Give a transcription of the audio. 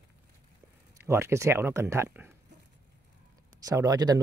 Gọt cái sẹo nó cẩn thận. Sau đó chúng ta.